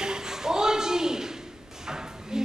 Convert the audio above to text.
Oji.